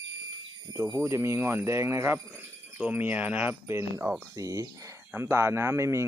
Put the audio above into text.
ตัวผู้จะมีงอนแดงนะครับ ตัวเมียนะครับเป็นออกสีน้ำตาลนะไม่มี